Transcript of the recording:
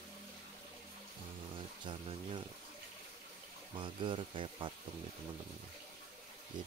Chananya mager kayak patung ya teman-teman. Jadi.